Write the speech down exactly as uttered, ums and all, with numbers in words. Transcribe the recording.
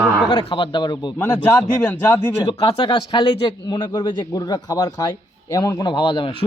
প্রকারের খাবার দাবার উপর মানে যা দিবেন যা দিবেন, শুধু কাঁচা ঘাস খাইলেই যে মনে করবে যে গরুটা খাবার খায় এমন কোনো ভাবা যাবে না।